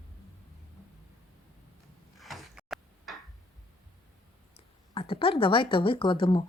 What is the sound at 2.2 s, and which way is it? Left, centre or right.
Door, centre.